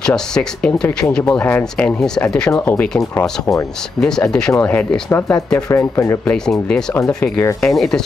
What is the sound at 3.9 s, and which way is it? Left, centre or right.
Speech, centre.